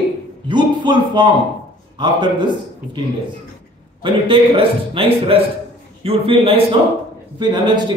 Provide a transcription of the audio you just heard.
Youthful form after this 15 days. When you take rest, nice rest, you will feel nice, no? You feel energetic.